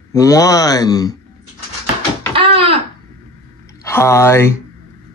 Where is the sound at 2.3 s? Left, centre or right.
Centre.